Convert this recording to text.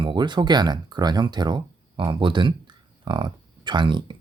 소개하는 그런 형태로 모든 강의.